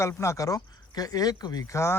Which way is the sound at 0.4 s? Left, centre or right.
Left.